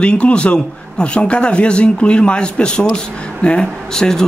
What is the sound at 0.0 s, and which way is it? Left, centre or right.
Speech, left.